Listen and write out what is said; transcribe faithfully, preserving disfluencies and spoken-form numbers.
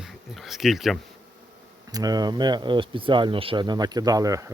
Скільки? Е, Ми е, спеціально ще не накидали.